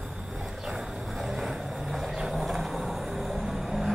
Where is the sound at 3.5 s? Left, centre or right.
Centre.